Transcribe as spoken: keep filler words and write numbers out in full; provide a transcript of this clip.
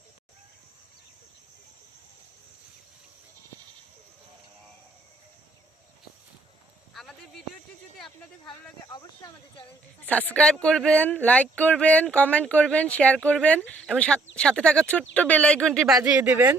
আমাদের ভিডিওটি যদি আপনাদের ভালো লাগে অবশ্যই আমাদের চ্যানেলটি সাবস্ক্রাইব করবেন, লাইক করবেন, কমেন্ট করবেন, শেয়ার করবেন এবং সাথে থাকা ছোট্ট বেল আইকনটি বাজিয়ে দেবেন।